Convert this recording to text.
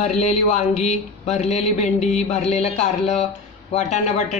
भरलेली वांगी, भरलेली भेंडी, भरलेलं कारलं, वाटाणा बटाटा.